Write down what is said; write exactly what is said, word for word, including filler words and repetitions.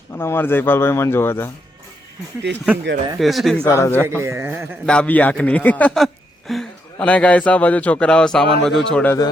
અને અમારે જયપાલભાઈ મને જોવે છે. ટેસ્ટિંગ કરે. ટેસ્ટિંગ કરે છે ડાબી આંખની. અને ગાઈસ, આ બાજુ છોકરાઓ સામાન બધું છોડે છે.